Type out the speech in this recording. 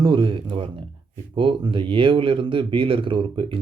இன்னொரு இங்கே பாருங்கள், இப்போது இந்த ஏவிலிருந்து பியில் இருக்கிற உறுப்பு.